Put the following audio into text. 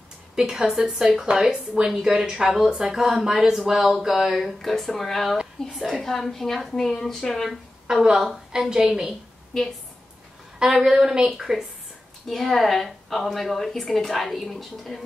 Because it's so close, when you go to travel, it's like, oh, I might as well go somewhere else. You have to come hang out with me and Sharon. I will. And Jamie. Yes. And I really want to meet Chris. Yeah. Oh my god, he's gonna die that you mentioned him.